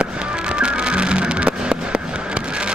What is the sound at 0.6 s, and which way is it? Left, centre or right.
Music, right.